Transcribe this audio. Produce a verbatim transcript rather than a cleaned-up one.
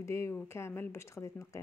وكامل باش تقدري تنقي.